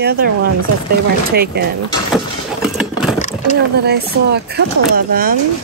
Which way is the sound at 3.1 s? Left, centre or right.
Left.